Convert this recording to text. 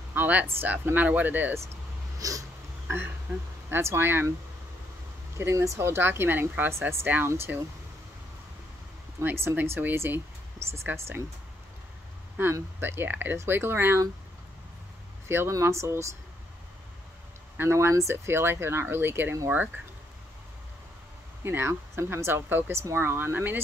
All that stuff, no matter what it is. That's why I'm getting this whole documenting process down to like something so easy. It's disgusting. But yeah, I just wiggle around, feel the muscles, and the ones that feel like they're not really getting work, you know, sometimes I'll focus more on. I mean, it's